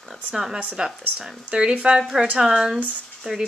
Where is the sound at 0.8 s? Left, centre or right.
Right.